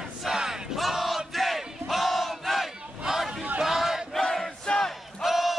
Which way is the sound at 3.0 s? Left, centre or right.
Centre.